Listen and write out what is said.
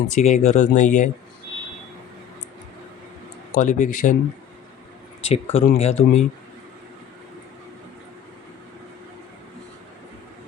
काही गरज नाही आहे. क्वालिफिकेशन चेक करून घ्या तुम्ही.